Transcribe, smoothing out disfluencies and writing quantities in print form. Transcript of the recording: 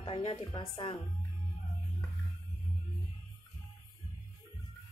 Matanya dipasang.